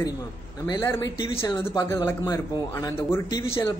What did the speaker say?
தெரியுமா? நம்ம எல்லாருமே டிவி சேனல் வந்து பார்க்கறது வழக்கமா இருப்போம். ஆனா அந்த ஒரு டிவி சேனல்.